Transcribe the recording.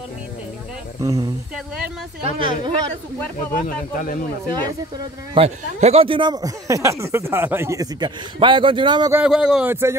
Usted duerma, se llama su cuerpo va a estar como nuevo. Vaya, que continuamos. Jessica. Vaya, continuamos con el juego, señor.